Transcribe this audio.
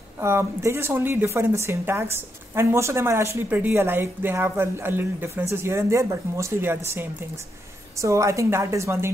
They just only differ in the syntax, and most of them are actually pretty alike. They have a little differences here and there, but mostly they are the same things. So I think that is one thing.